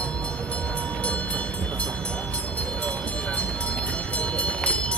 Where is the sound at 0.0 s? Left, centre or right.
Left.